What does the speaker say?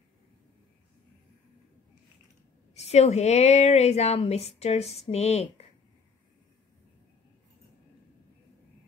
So here is our Mr. Snake.